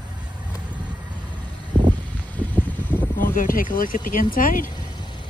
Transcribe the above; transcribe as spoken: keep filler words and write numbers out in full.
We'll go take a look at the inside.